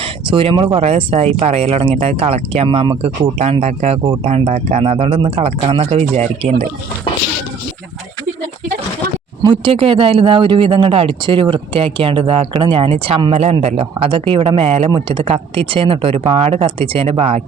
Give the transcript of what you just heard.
സൂര്യമോൾ കുറേ ദിവസമായി പറയൽ തുടങ്ങിയിട്ട് അത് കളയ്ക്കാം, നമുക്ക് കൂട്ടാൻ ഉണ്ടാക്കുക കൂട്ടാൻ ഉണ്ടാക്കുക. അതുകൊണ്ട് ഒന്ന് കളക്കണം എന്നൊക്കെ വിചാരിക്കുന്നുണ്ട്. മുറ്റൊക്കെ ഏതായാലും ഇതാ ഒരുവിധം അങ്ങോട്ട് അടിച്ചൊരു വൃത്തിയാക്കിയാണ്ട് ഇതാക്കണം. ഞാൻ ചമ്മല ഉണ്ടല്ലോ, അതൊക്കെ ഇവിടെ മേലെ മുറ്റത്ത് കത്തിച്ചേന്നിട്ടോ, ഒരുപാട് കത്തിച്ചതിന്റെ ബാക്കി.